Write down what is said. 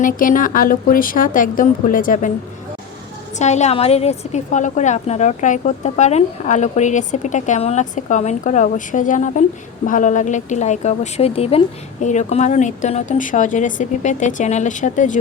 কেনা আলু পুরির স্বাদ একদম ভুলে যাবেন। চাইলে আমার এই রেসিপি ফলো করে আপনারাও ট্রাই করতে পারেন। আলু পুরি রেসিপিটা কেমন লাগছে কমেন্ট করে অবশ্যই জানাবেন। ভালো লাগলে একটি লাইক অবশ্যই দিবেন। এইরকম আরও নিত্য নতুন সহজ রেসিপি পেতে চ্যানেলের সাথে।